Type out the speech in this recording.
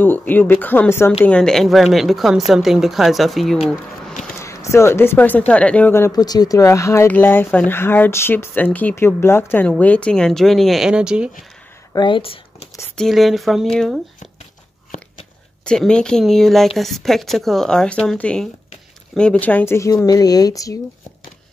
You become something and the environment becomes something because of you. So this person thought that they were going to put you through a hard life and hardships and keep you blocked and waiting and draining your energy, right? Stealing from you, making you like a spectacle or something, maybe trying to humiliate you.